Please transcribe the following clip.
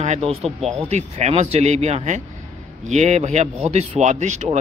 है दोस्तों, बहुत ही फेमस जलेबियां हैं ये भैया, बहुत ही स्वादिष्ट और।